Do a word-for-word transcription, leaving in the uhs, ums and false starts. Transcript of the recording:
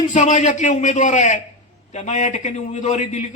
समाजातले उमेदवार आहेत, त्यांना या ठिकाणी उमेदवारी दिली.